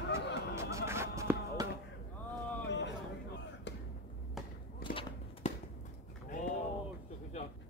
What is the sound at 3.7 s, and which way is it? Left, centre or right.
Music, left.